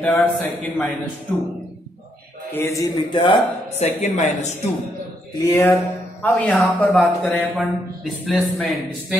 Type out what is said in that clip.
Second minus 2, kg meter second minus 2। Clear? अब यहां पर बात करें अपन डिस्प्लेसमेंट, डिस्टेंस।